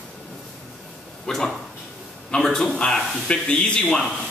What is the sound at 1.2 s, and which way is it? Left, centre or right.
A man's voice, centre.